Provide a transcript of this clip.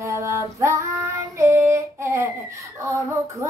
Bampane.